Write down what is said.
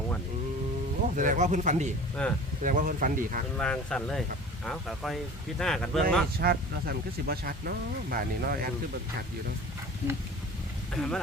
งวดนี้ โอ้แสดงว่าเพิ่นฝันดี เออ แสดงว่าเพิ่นฝันดีครับ มันวางสั่นเลยเอาก็ค่อยพิจารณากันเบิ่งเนาะ ไม่ชัดเราสั่นคือสิบ่ชัดเนาะบาดนี้เนาะแอดคือบ่ชัดอยู่เนาะ มัน